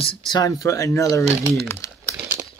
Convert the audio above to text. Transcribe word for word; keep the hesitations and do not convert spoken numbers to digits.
Time for another review.